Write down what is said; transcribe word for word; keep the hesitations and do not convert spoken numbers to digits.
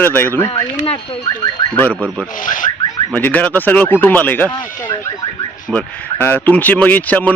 आहे का तुम्ही? हा, येणार तो इथे. बरं बरं बरं म्हणजे घरात सगळं कुटुंब आलंय का? हा, सगळं कुटुंब. बरं, अं, तुमची मग इच्छा.